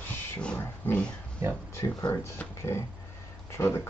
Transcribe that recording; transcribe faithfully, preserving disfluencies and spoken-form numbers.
Sure. Me. Yep. Two cards. Okay. Draw the.